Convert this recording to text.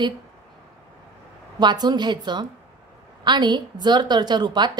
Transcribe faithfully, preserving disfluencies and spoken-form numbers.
वाचून घ्यायचं आणि जर तरच्या रूपात.